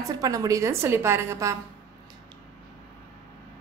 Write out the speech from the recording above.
Answer பண்ண முடியுதுன்னு சொல்லி பாருங்கப்பா.